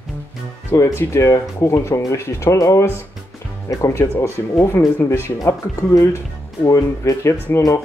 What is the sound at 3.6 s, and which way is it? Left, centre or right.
Speech, left.